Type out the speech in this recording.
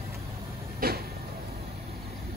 (no speech)